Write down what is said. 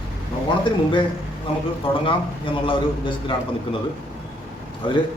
ഓണത്തിന് മുമ്പേ നമുക്ക് തുടങ്ങാം എന്നുള്ള ഒരു ഉദ്ദേശത്തിലാണ് ഇപ്പോൾ നിൽക്കുന്നത്. അതിൽ.